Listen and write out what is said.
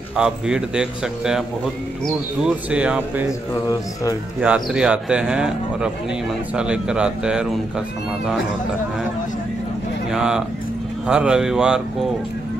आप भीड़ देख सकते हैं, बहुत दूर दूर से यहाँ पे यात्री आते हैं और अपनी मनसा लेकर आते हैं और उनका समाधान होता है। यहाँ हर रविवार को।